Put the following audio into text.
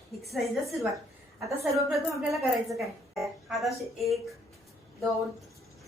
एक्सरसाइजला सुरुवात. आता सर्वप्रथम आपल्याला करायचं काय? हात असे 1, 2.